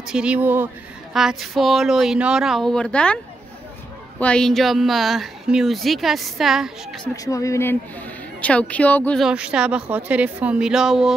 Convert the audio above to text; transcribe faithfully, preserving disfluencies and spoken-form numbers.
تری و اطفال و اینا را آوردن و اینجا music هسته. قسمی که شما ببینین چوکی ها گذاشته به خاطر فامیلا و.